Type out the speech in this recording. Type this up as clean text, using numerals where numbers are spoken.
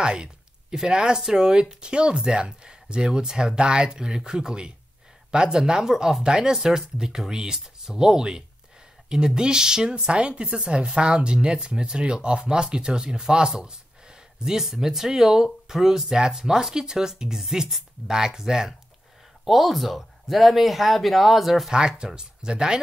If an asteroid killed them, they would have died very quickly. But the number of dinosaurs decreased slowly. In addition, scientists have found genetic material of mosquitoes in fossils. This material proves that mosquitoes existed back then. Although there may have been other factors, the